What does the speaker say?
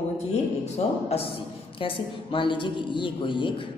होना चाहिए 180। कैसे, मान लीजिए कि ये कोई एक